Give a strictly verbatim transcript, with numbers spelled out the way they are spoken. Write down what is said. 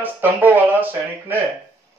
સ્તંભવાળા શ્રેણિકને.